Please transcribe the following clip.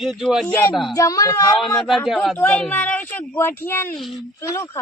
જોવા ગયા હતા. જમણવારમાં ખાવા નતા ગયા વાત ખાધું તોય કરે. મારે છે ગોઠિયા પેલું.